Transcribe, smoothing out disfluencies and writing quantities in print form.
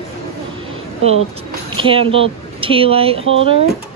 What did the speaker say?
Little candle tea light holder.